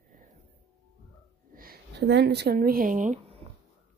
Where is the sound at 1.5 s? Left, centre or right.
Right.